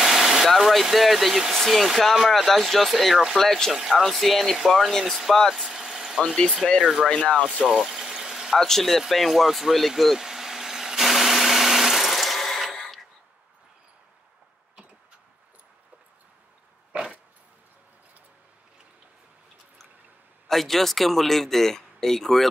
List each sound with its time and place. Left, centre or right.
0.0 s vehicle: centre
0.6 s speech: centre
3.3 s speech: centre
3.7 s speech: centre
4.0 s speech: centre
5.7 s vehicle: centre
6.2 s speech: centre
6.8 s speech: centre
7.1 s speech: left
7.6 s vehicle: centre
8.5 s speech: centre
9.1 s vehicle: centre
16.9 s dog: right
20.4 s speech: centre